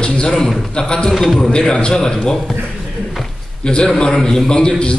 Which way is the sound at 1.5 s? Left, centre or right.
Left.